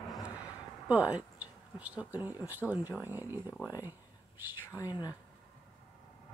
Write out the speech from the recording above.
But I'm still enjoying it either way. I'm just trying to.